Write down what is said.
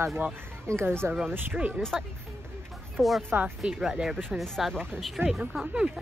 Sidewalk and goes over on the street. And it's like 4 or 5 feet right there between the sidewalk and the street. And I'm going,